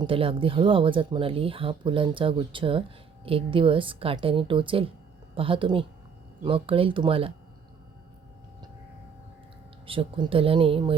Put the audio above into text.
शकुंतला अगदी हळू आवाजात म्हणाली, हा फुलांचा गुच्छ एक दिवस काट्याने टोचेल, पहा तुम्ही, मग कळेल तुम्हाला. शकुंतलाने.